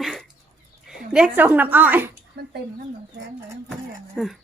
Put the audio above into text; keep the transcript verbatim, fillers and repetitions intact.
เด็กส่งน้ำอ้อย มันเต็มน้ำหนองแข้งเลยน้ำแข็งเลย.